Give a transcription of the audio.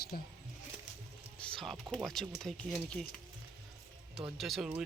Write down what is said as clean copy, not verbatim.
না। সাপ খুব আছে কোথায় কি জানি কি, দরজা সব।